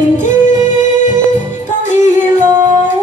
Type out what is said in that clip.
天光一路。